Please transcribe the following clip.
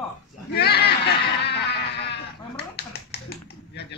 Ya.